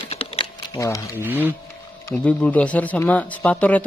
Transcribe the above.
Wah, ini mobil bulldozer sama spator ya